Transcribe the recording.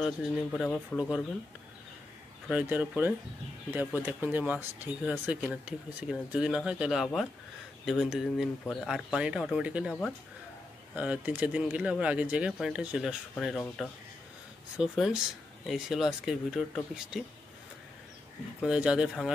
3 দিন পরে আবার ফলো করবেন। ফ্রাই দেওয়ার পর দেখবেন যে মাছ ঠিক হয়ে আছে কিনা, ঠিক হয়েছে কিনা। যদি না হয় তাহলে আবার দেবেন 2-3 দিন পরে। আর পানিটা অটোমেটিক্যালি আবার 3-4 দিন গেলে আবার আগের জায়গায় পানিটা চলে আসবে, পানির রঙটা। সো ফ্রেন্ডস, এই ছিল আজকের ভিডিওর টপিক্সটি। আপনাদের যাদের ভাঙা